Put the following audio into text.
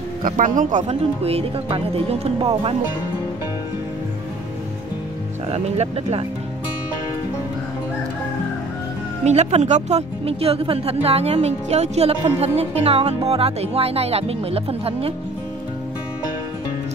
Các bạn không có phân trùn quế thì các bạn có thể dùng phân bò hoai mục. Sau đó mình lấp đất lại. Mình lấp phần gốc thôi, mình chưa cái phần thân ra nhé, mình chưa lấp phần thân nhé. Khi nào phần bò ra tới ngoài này là mình mới lấp phần thân nhé.